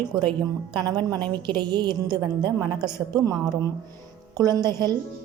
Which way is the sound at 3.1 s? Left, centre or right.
Centre.